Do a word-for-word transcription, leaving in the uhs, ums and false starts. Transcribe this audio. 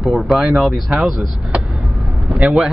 People were buying all these houses. And what